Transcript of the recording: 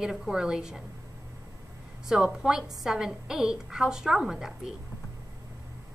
Correlation. So a 0.78, how strong would that be?